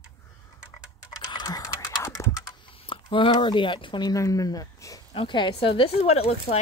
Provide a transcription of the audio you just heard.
Gotta hurry up. We're already at 29 minutes. Okay, so this is what it looks like.